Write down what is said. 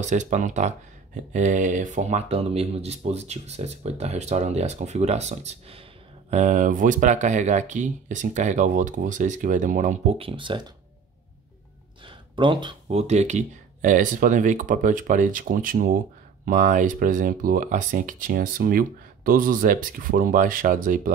Processo para não estar formatando mesmo o dispositivo, certo? Você pode estar restaurando aí as configurações. Vou esperar carregar aqui, assim que carregar eu volto com vocês, que vai demorar um pouquinho, certo? Pronto, voltei aqui. Vocês podem ver que o papel de parede continuou, mas, por exemplo, a senha que tinha sumiu. Todos os apps que foram baixados aí pela